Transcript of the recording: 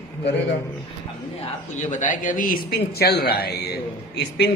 करेगा। हमने आपको ये बताया कि अभी स्पिन चल रहा है, ये स्पिन।